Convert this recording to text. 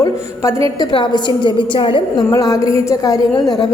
18 പ്രാവശ്യം ജപിച്ചാലും നമ്മൾ ആഗ്രഹിച്ച കാര്യങ്ങൾ.